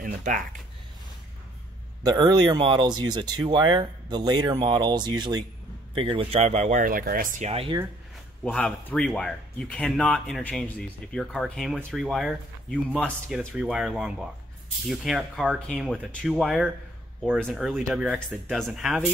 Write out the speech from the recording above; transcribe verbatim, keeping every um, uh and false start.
In the back. The earlier models use a two wire. The later models, usually figured with drive-by-wire like our S T I here, will have a three wire. You cannot interchange these. If your car came with three wire, you must get a three wire long block. If your car came with a two wire or is an early W R X that doesn't have a